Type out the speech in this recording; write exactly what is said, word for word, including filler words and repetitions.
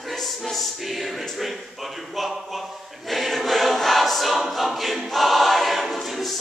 Christmas spirit ring, ba-do-wah-wah. And later we'll have some pumpkin pie and we'll do